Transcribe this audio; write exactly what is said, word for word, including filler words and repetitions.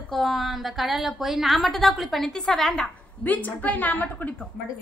இருக்கும். அந்த கடல்ல போய் நான் மட்டும் தான் குளிப்பேன். நிதிஷா வேண்டாம், பீச்சுக்கு போய் நான் மட்டும் குளிப்போம்.